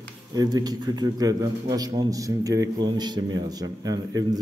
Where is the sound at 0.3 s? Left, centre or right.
Centre.